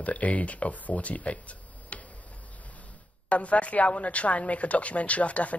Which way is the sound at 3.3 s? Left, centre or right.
Left.